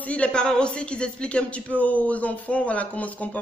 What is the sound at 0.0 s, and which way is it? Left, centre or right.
Speech, left.